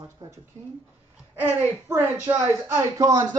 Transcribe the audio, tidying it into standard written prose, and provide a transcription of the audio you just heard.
Patrick Kane. And a franchise icons.